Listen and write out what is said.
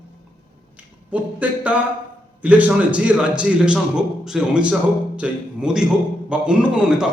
প্রত্যেকটা ইলেকশনে, যে রাজ্যে ইলেকশন হোক, সে অমিত শাহ হোক, চাই মোদি হোক বা অন্য কোনো নেতা।